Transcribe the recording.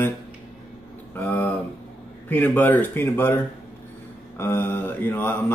Peanut butter is peanut butter. You know, I'm